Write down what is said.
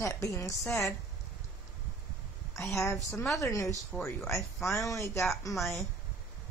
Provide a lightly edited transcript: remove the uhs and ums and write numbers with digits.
That being said, I have some other news for you. I finally got my